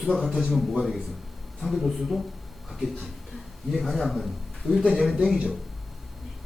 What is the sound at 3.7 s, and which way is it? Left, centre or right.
A man's voice, centre.